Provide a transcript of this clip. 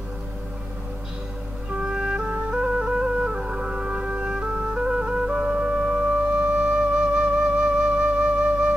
(no speech)